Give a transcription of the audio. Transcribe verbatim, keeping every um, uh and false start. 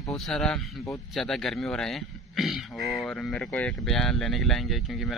बहुत सारा बहुत ज़्यादा गर्मी हो रहा है और मेरे को एक भैया लेने के लिए आएंगे क्योंकि मेरा।